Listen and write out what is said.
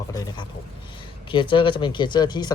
กันเลยนะครับผม creature ก็จะเป็น creature ที่